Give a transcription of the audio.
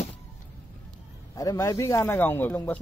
अरे मैं भी गाना गाऊंगा बस।